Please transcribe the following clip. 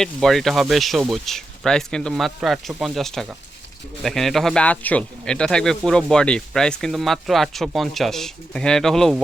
বডিটা হবে সবুজ। প্রাইস কিন্তু মাত্র 850 টাকা। দেখেন এটা হবে আঁচল, এটা থাকবে পুরো বডি। প্রাইস কিন্তু মাত্র 850। দেখেন এটা হলো।